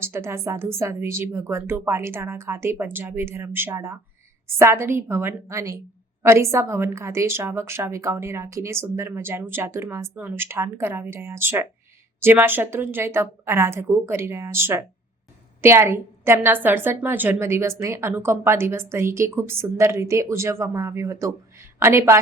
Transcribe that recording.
તથા સાધુ સાધ્વીજી ભગવંતો પાલીતાણા ખાતે પંજાબી ધર્મશાળા, સાદડી ભવન અને અરીસા ભવન ખાતે શ્રાવક શ્રાવિકાઓને રાખીને સુંદર મજાનું ચાતુર્માસનું અનુષ્ઠાન કરાવી રહ્યા છે, જેમાં શત્રુંજય તપ આરાધકો કરી રહ્યા છે. ત્યારે તેમના 67મા જન્મદિવસને અનુકંપા દિવસ તરીકે ખૂબ સુંદર રીતે ઉજવવામાં આવ્યો હતો અને.